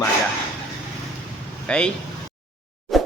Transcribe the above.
Umaga. Okay?